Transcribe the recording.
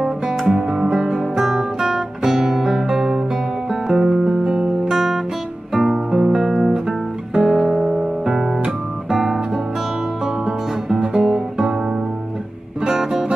(no speech)